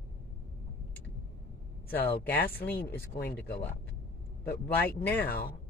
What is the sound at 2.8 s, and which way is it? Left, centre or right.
Speech, left.